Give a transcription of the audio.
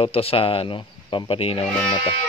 Ito sa ano, pampalinaw ng mata.